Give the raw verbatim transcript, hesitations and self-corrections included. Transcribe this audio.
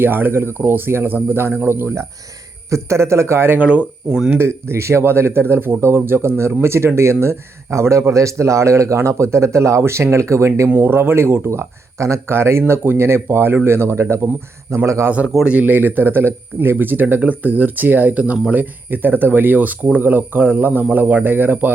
ആളുകൾക്ക് ക്രോസ് ചെയ്യാനുള്ള സംവിധാനങ്ങളൊന്നുമില്ല. ഇത്തരത്തിലുള്ള കാര്യങ്ങൾ ഉണ്ട്. ദേശീയപാതയിൽ ഇത്തരത്തിൽ ഫുട് ഓവർ ബ്രിഡ്ജൊക്കെ നിർമ്മിച്ചിട്ടുണ്ട് എന്ന് അവിടെ പ്രദേശത്തുള്ള ആളുകൾ കാണാം. അപ്പോൾ ഇത്തരത്തിലുള്ള ആവശ്യങ്ങൾക്ക് വേണ്ടി മുറവിളി കൂട്ടുക. കാരണം കരയുന്ന കുഞ്ഞിനെ പാലുള്ളൂ എന്ന് പറഞ്ഞിട്ട്. അപ്പം നമ്മളെ കാസർഗോഡ് ജില്ലയിൽ ഇത്തരത്തിൽ ലഭിച്ചിട്ടുണ്ടെങ്കിൽ തീർച്ചയായിട്ടും നമ്മൾ ഇത്തരത്തിൽ വലിയ സ്കൂളുകളൊക്കെ ഉള്ള നമ്മളെ വടകര.